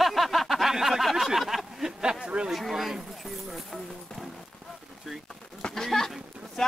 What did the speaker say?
Man, it's like fishing. That's really funny. Retrieving, retrieving, retrieving. Tree. Tree.